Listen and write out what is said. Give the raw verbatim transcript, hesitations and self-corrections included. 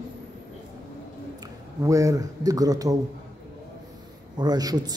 Where the grotto, or I should